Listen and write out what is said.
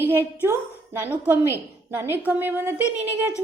ಹೆಚ್ಚು, ನನಗೆ ಕಮ್ಮಿ, ನನಗೆ ಕಮ್ಮಿ ಬಂದೈತಿ, ನಿನಗೆ ಹೆಚ್ಚು.